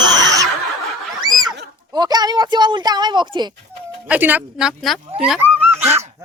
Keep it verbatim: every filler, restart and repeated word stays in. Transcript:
ওকে আমি বকছি, ও উল্টা আমায় বকছে। এই তুই না না না, তুই না। না।